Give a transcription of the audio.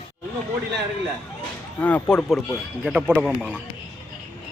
இன்னும் மோடிலாம் இறங்கல. ஆ, போடு போடு போடு. கெட்ட போட்ட அப்புறம் பார்க்கலாம்.